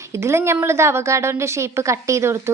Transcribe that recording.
ഇതിൽ നമ്മളിത് അവകാഡോന്റെ shape cut ചെയ്ത് കൊടുത്തു.